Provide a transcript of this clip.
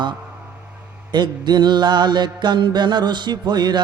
একদিন লাল একখান বেনারসি পইরা।